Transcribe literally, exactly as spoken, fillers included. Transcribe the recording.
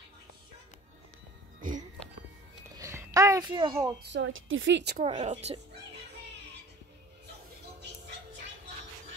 I fear Hulk, so I can defeat Squirrel too.